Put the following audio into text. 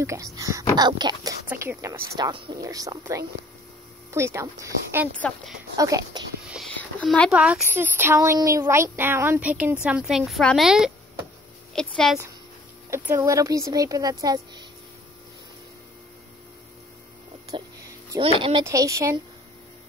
Who cares? Okay, it's like you're gonna stalk me or something. Please don't. And so, okay. My box is telling me right now I'm picking something from it. It says, it's a little piece of paper that says, do an imitation.